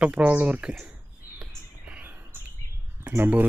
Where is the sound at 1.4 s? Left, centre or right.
Centre.